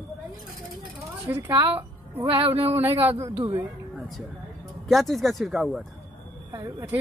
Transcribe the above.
छिड़काव हुआ है उन्हें का दुबे। अच्छा, क्या चीज़ का छिड़काव हुआ था?